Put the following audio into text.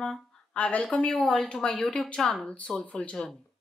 I welcome you all to my YouTube channel Soulful Journey.